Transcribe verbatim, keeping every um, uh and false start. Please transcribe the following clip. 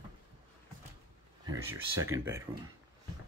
Here's your second bedroom.